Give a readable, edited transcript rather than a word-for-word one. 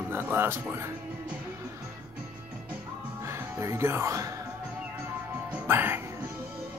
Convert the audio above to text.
That last one. There you go. Bang.